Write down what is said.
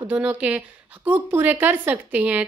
दोनों के हकूक़ पूरे कर सकते हैं।